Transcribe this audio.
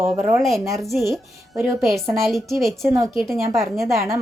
Overall energy ഒരു personality വെച്ച് നോക്കിയിട്ട് ഞാൻ പറഞ്ഞതാണ്.